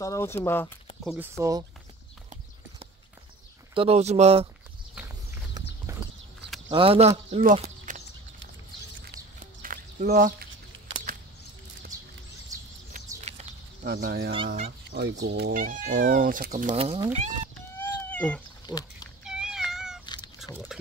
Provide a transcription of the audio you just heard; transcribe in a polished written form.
따라오지 마. 거기 있어. 따라오지 마. 아나, 일로 와. 일로 와. 아나야. 아이고. 잠깐만. 참 어떻게.